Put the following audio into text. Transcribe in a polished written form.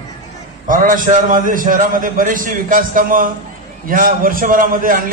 पारोळा शहरामध्ये बरेचशी विकास कामं ह्या वर्षभरामध्ये आणली.